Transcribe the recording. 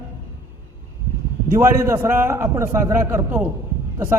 दिवाळी दसरा आपण साजरा करतो तसा.